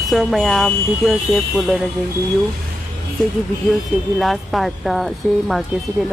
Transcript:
ꯁꯣ ꯃꯌꯥꯝ ꯚꯤꯗꯤꯑꯣꯁꯦ ꯐꯨꯜ ꯑꯣꯏꯅ ꯌꯦꯡꯕꯤꯌꯨ꯫ ꯁꯤꯒꯤ ꯚꯤꯗꯤꯑꯣꯁꯤꯒꯤ ꯂꯥꯁ ꯄꯥꯔꯠꯇ ꯁꯤ ꯃꯥꯔꯀꯦꯠꯁꯤꯗꯤ।